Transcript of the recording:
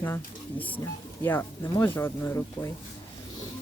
Пісня. Я не можу одною рукою.